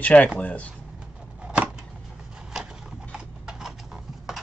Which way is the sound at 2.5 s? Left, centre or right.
Centre.